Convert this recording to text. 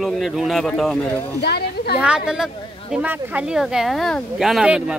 लोग ने ढूंढा, बताओ मेरे को। यहाँ तक दिमाग खाली हो गया ना। क्या नाम है तुम्हारा?